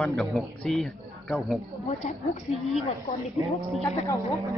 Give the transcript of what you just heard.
อนกับ64 96 บ่จับ64 งวดก่อนนี่พี่ 64 จับแต่ 96